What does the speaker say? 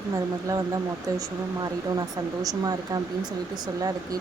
மருமகளாக வந்தால் மொத்த விஷயமும் மாறிடும், நான் சந்தோஷமாக இருக்கேன் அப்படின்னு சொல்லிட்டு சொல்ல அதை கேட்டு.